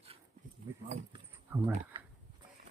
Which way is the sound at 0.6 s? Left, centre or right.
Centre.